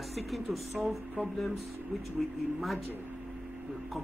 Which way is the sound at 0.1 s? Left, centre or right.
Centre.